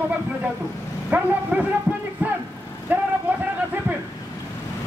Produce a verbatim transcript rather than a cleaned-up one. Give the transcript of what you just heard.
Sudah jatuh. Karena sudah penyiksaan terhadap masyarakat sipil.